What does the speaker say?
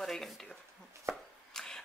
What are you gonna do?